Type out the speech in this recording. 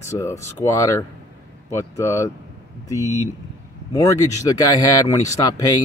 It's a squatter, but the mortgage the guy had when he stopped paying